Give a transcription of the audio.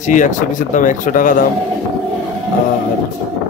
100 পিসের দাম 100 টাকা দাম। আর।